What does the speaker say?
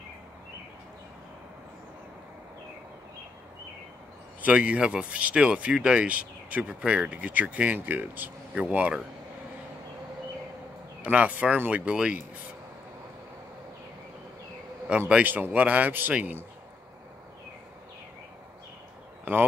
So you have still a few days to prepare to get your canned goods, your water. And I firmly believe, based on what I have seen and all